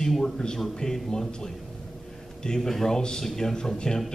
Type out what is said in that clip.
Workers were paid monthly. David Rouse, again from Camp